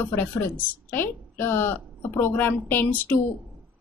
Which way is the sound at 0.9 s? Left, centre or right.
Left.